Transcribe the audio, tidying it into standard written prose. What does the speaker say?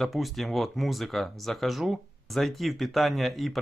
Допустим, вот музыка, захожу, зайти в питание и